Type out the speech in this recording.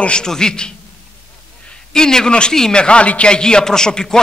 Στουδίτη. Είναι γνωστή η μεγάλη και αγία προσωπικότητα.